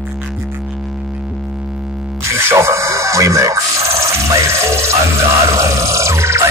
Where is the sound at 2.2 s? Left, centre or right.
Right.